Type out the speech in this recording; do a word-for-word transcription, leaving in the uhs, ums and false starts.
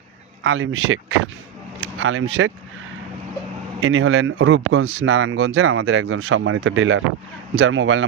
আলিম শেখ। আলিম শেখ ইনি হলেন রূপগঞ্জ নারায়ণগঞ্জের আমাদের একজন সম্মানিত ডিলার, যার মোবাইল।